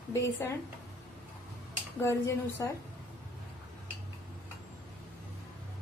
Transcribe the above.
बेसन गरजेनुसार.